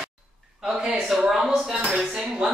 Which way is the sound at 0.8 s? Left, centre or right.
Centre.